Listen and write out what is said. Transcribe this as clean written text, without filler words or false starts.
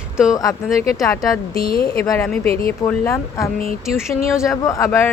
তো আপনাদেরকে টাটা দিয়ে এবার আমি বেরিয়ে পড়লাম। আমি টিউশনিও যাব, আবার।